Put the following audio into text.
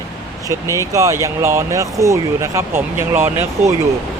ชุดนี้ก็ยังรอเนื้อคู่อยู่นะครับผมยังรอเนื้อคู่อยู่